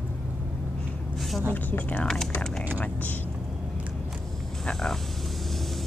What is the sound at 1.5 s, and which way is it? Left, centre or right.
Speech, left.